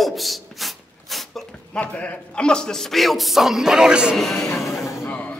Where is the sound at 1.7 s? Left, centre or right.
Centre.